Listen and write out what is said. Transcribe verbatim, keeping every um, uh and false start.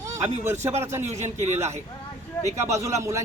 आम्ही वर्षभराचं नियोजन केलेलं आहे. एका बाजूला मुलां.